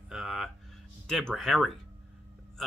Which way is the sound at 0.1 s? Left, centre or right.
Centre.